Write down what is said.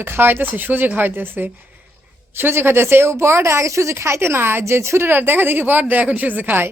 খাওয়াইতেছে, সুজি খাওয়াইতেছে, সুজি খাইতেছে। ও বড় আগে সুজি খাইতে না, যে ছোটরা দেখা দেখি বড় এখন সুজি খায়।